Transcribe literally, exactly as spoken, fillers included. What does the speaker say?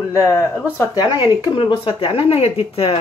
الوصفة تاعنا، يعني نكملوا الوصفة تاعنا. هنايا ديت.